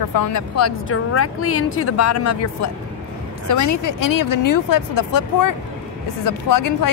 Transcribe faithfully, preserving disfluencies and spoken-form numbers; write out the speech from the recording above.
Microphone that plugs directly into the bottom of your flip. So any, any of the new flips with a flip port, this is a plug and play.